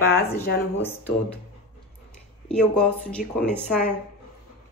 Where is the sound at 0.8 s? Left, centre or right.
Centre.